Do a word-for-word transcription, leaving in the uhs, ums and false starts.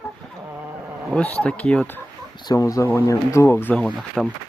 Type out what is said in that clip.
Ось такі от в цьому загоні, в двох загонах там.